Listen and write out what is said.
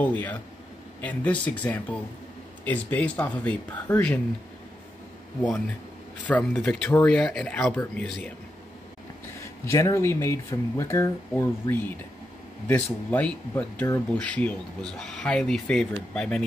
And this example is based off of a Persian one from the Victoria and Albert Museum. Generally made from wicker or reed, this light but durable shield was highly favored by many.